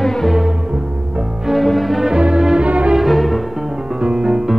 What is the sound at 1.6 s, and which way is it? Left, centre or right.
Music, centre.